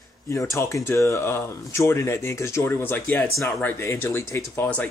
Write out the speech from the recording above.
You know, talking to Jordan at the end, because Jordan was like, yeah, it's not right that Angelique takes the fall. It's like,